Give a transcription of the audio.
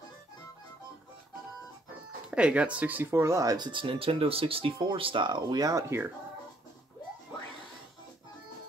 Hey, I got 64 lives. It's Nintendo 64 style. We out here.